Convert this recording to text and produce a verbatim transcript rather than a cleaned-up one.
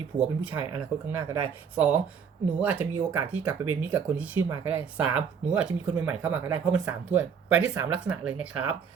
ผัวเป็นผู้ชายอนาคตข้างหน้าก็ได้สองหนูอาจจะมีโอกาสที่กลับไปเป็นมิตรกับคนที่ชื่อมาก็ได้สามหนูอาจจะมีคนใหม่ๆเข้ามาก็ได้เพราะมันสามถ้วยไปที่สามลักษณะเลยนะครับ